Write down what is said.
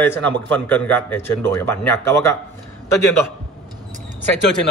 Đây sẽ là một cái phần cần gạt để chuyển đổi bản nhạc các bác ạ. Tất nhiên rồi, sẽ chơi trên.